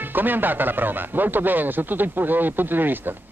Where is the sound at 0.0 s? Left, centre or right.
Right.